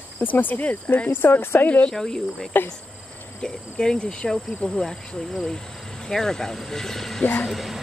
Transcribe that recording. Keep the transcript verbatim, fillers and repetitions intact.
This must It is. make you so excited. Fun to show you, because get, getting to show people who actually really care about it is Yeah. exciting.